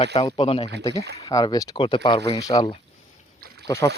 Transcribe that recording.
একটা উৎপাদন এখান থেকে হারভেস্ট করতে পারবো ইনশাআল্লাহ। তো সব।